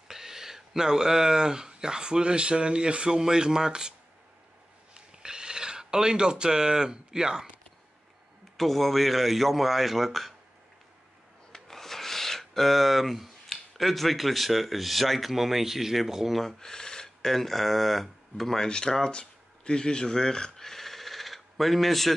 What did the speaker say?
Nou, ja, voor de rest niet echt veel meegemaakt. Alleen dat, ja, toch wel weer jammer eigenlijk. Het wekelijkse zeikmomentje is weer begonnen. En bij mij in de straat, het is weer zover. Maar die mensen